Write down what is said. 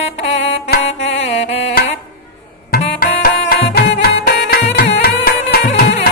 (no speech)